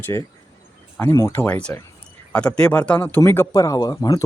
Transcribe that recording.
आणि मोठं व्हायचं आहे. आता ते भरताना तुम्ही गप्प राहावं म्हणून.